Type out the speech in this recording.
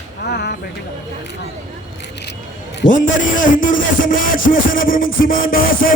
वंदनीय हिंदू हृदय सम्राट शिवसेना प्रमुख श्रीमान बाळासाहेब.